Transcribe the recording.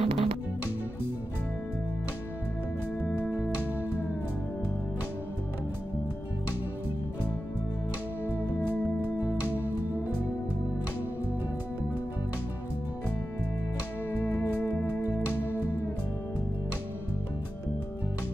(no speech)